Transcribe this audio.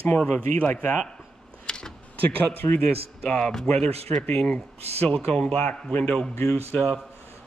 More of a V like that to cut through this weatherstripping silicone black window goo stuff.